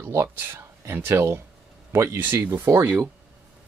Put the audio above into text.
Looked until what you see before you.